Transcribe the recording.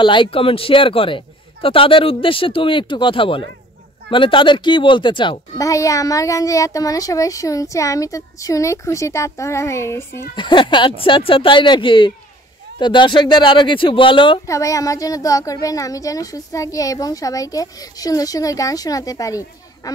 Like comment share করে, তো তাদের উদ্দেশ্যে তুমি একটু কথা বলো, মানে তাদের কি বলতে চাও? ভাইয়া, আমার গান যে এত মানুষ সবাই শুনছে, আমি তো শুনেই খুশিতে আত্মহারা হয়ে গেছি। আচ্ছা আচ্ছা, তাই নাকি? তো দর্শকদের আরো কিছু বলো। সবাই আমার জন্য দোয়া করবেন, আমি যেন সুস্থ থাকি এবং সবাইকে সুন্দর সুন্দর গান শোনাতে পারি।